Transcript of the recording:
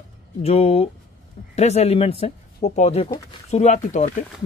जो trace elements हैं वो पौधे को शुरुआती तौर पे।